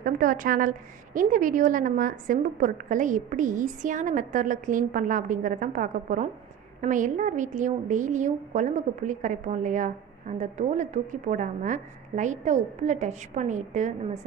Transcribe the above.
Welcome to our channel. இந்த வீடியோவில் நம்ம செம்பு பொருட்களை எப்படி ஈஸியான மெத்தடில் க்ளீன் பண்ணலாம் அப்படிங்கிறதான் பார்க்க போகிறோம். நம்ம எல்லார் வீட்லேயும் டெய்லியும் குழம்புக்கு புளி கரைப்போம் இல்லையா, அந்த தோலை தூக்கி போடாமல் லைட்டாக உப்பில் டச் பண்ணிவிட்டு நம்ம